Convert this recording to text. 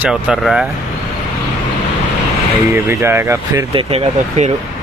उतर रहा है, ये भी जाएगा, फिर देखेगा तो फिर।